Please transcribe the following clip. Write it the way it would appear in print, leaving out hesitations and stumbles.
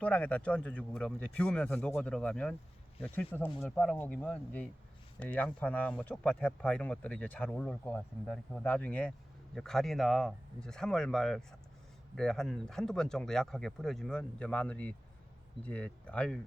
또랑에다 던져주고 그러면 이제 비 오면서 녹아 들어가면 질소 성분을 빨아먹이면 이제 양파나 뭐 쪽파, 대파 이런 것들이 이제 잘 올라올 것 같습니다. 그리고 나중에 이제 가리나 이제 3월 말에 한두 번 정도 약하게 뿌려주면 이제 마늘이 이제 알.